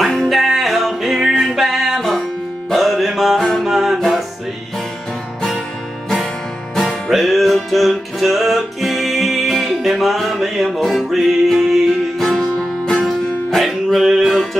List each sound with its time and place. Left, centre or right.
0.0 s music: centre
6.7 s music: centre
12.3 s music: centre